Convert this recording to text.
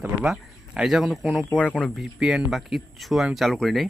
পারবা। আর এই যখন কোনো প্রকার কোনো VPN বা কিচ্ছু আমি চালু করি নাই।